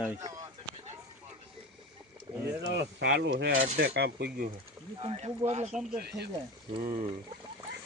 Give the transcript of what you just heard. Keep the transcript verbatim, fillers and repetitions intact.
એ તો ચાલુ છે, અડધે કામ પૂગ્યું છે. એટલે કમ્પ્લીટ થઈ જાય. હમ.